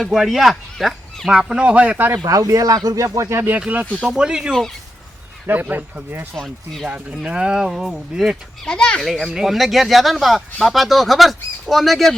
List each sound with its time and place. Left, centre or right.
0.1 s speech: centre; by 2.1 s right
2.1 s speech: right
4.0 s speech: centre
5.5 s speech: right
6.3 s speech: centre
6.8 s speech: centre
8.6 s speech: centre
9.0 s speech: centre